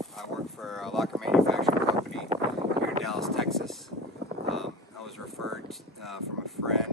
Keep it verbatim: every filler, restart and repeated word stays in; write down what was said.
I work for a locker manufacturing company here in Dallas, Texas. Um, I was referred uh, from a friend.